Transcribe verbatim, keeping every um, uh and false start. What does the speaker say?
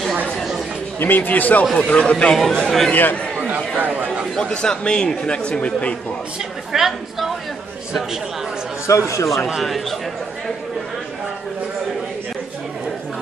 You mean for yourself or for other people? Yeah. What does that mean, connecting with people? Sit with friends, don't you? Socialising. Socialising.